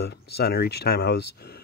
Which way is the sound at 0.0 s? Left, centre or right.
Left.